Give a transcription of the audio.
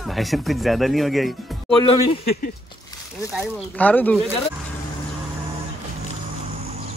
भाईजान, कुछ ज्यादा नहीं हो गया ये? बोललो मी. अरे तू.